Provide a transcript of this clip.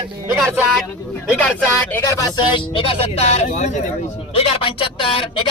1060, 1060, 1065, 1070, 1075.